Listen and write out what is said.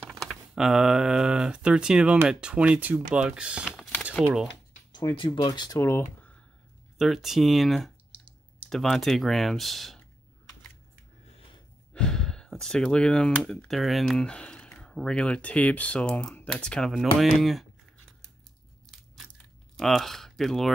13 of them at 22 bucks total. 22 bucks total. 13 Devonte Grahams. Let's take a look at them. They're in regular tape, so that's kind of annoying. Ugh, good lord.